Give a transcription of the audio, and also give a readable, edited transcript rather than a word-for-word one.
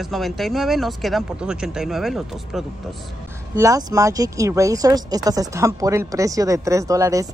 $3.99, nos quedan por $2.89 los dos productos. Las Magic Erasers, estas están por el precio de $3.